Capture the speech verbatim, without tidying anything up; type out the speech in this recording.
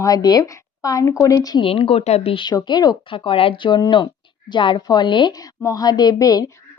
মহাদেব পান করেছিলেন গোটা বিশ্বকে রক্ষা করার জন্য, যার ফলে মহাদেবের।